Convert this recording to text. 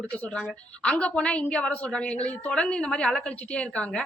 கொடுக்க சொல்றாங்க. அங்க போனா இங்க வர சொல்றாங்க. எங்களை தொடர்ந்து இந்த மாதிரி அலக்கழிச்சிட்டே இருக்காங்க.